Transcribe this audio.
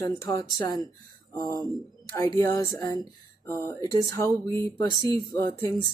Thoughts and ideas, and it is how we perceive things.